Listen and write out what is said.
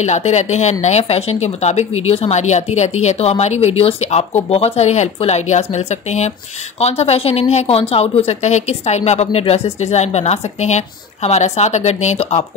लाते रहते हैं, नए फैशन के मुताबिक वीडियोस हमारी आती रहती है, तो हमारी वीडियोस से आपको बहुत सारे हेल्पफुल आइडियाज़ मिल सकते हैं। कौन सा फैशन इन है, कौन सा आउट हो सकता है, किस स्टाइल में आप अपने ड्रेसेस डिज़ाइन बना सकते हैं। हमारा साथ अगर दें तो आपको।